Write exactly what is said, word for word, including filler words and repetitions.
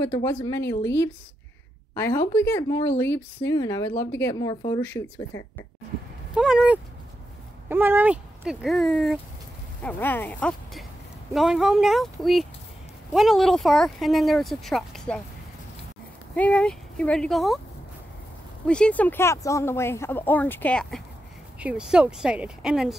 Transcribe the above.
But there wasn't many leaves. I hope we get more leaves soon. I would love to get more photo shoots with her. Come on, Roo. Come on, Remy. Good girl. All right, off to, going home now. We went a little far, and then there was a truck, so. Hey, Remy, you ready to go home? We seen some cats on the way, an orange cat. She was so excited. And then